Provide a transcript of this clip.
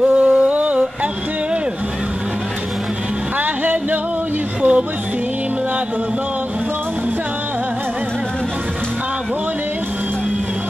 Oh, after I had known you for what seemed like a long, long time, I wanted.